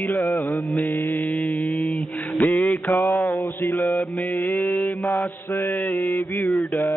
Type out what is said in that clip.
Loved me, because he loved me, my Savior died.